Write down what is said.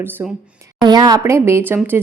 કરશું. અહીંયા આપણે 2 ચમચી.